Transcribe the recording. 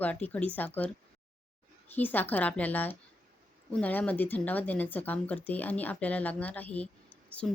वाटी खडी साखर. ही साखर आपल्याला उन्हाळ्यामध्ये थंडावा देण्याचं काम करते. आणि आपल्याला लागणार आहे.